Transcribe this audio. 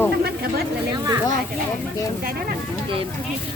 มันกระเบิดเลยว่า เกมใจได้ละ เกม.